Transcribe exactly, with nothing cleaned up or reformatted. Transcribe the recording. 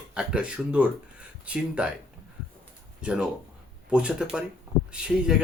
একটা সুন্দর চিন্তায় যেন পৌঁছাতে পারি, সেই জায়গা।